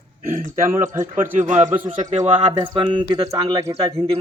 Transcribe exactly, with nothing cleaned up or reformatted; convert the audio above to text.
त्यामुळं फर्स्ट पडची बसू शकते व अभ्यास पण तिथं चांगला घेतात हिंदी.